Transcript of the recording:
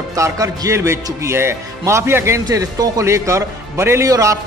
गिरफ्तार कर जेल भेज चुकी है। माफिया गैंग से रिश्तों को लेकर बरेली और